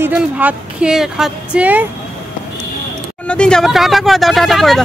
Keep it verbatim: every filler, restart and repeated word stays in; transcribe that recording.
দিদুন ভাত খেয়ে খাচ্ছে। অন্যদিন যাবো। টাটা করে দাও, টাটা করে দাও।